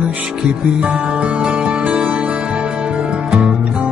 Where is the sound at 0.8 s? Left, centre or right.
Right.